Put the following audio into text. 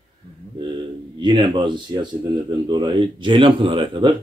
Yine bazı siyasi nedenlerden dolayı Ceylanpınar'a kadar.